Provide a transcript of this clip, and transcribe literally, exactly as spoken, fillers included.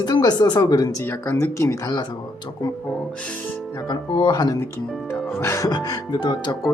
쓰던 걸 써서 그런지 약간 느낌이 달라서 조금 어, 약간 어 하는 느낌입니다. 근데 또 조금.